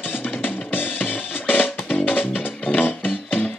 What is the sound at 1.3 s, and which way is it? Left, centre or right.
Music, left.